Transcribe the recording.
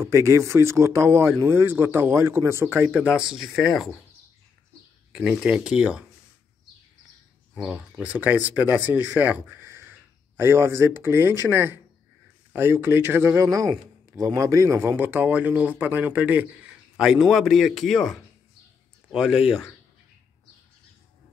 Eu peguei e fui esgotar o óleo. No eu esgotar o óleo, começou a cair pedaços de ferro. Que nem tem aqui, ó. Ó, começou a cair esses pedacinhos de ferro. Aí eu avisei pro cliente, né? Aí o cliente resolveu, não, vamos abrir, não vamos botar o óleo novo para nós não perder. Aí não abri aqui, ó. Olha aí, ó.